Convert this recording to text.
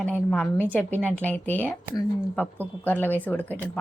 నేను మమ్మీ చెప్పినట్లయితే పప్పు కుక్కర్లో వేసి ఉడకబెట్టిన.